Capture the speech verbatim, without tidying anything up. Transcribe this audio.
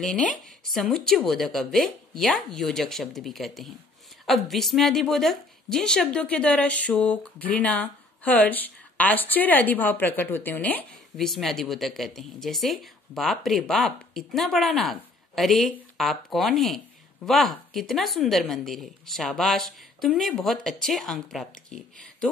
इन्हें समुच्चय बोधक अव्यय या योजक शब्द भी कहते हैं। अब विस्मयादि बोधक, जिन शब्दों के द्वारा शोक, घृणा, हर्ष, आश्चर्य आदि भाव प्रकट होते हैं उन्हें विस्मयादिबोधक कहते हैं। जैसे बाप रे बाप, इतना बड़ा नाग, अरे आप कौन हैं, वाह कितना सुंदर मंदिर है, शाबाश तुमने बहुत अच्छे अंक प्राप्त किए। तो।